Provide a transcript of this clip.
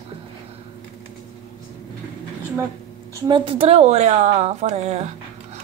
Ci mette 3 ore a fare.